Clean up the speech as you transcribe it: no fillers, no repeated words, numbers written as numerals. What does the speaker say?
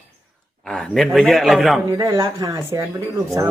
เน้นไว้เยอะเลยพี่น้อง ตัวนี้ได้ลัก 500,000 ไปที่ลูกสาว